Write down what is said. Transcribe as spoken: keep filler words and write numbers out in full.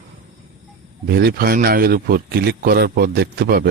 Verify নাও এর উপর click করার পর দেখতে পাবেন।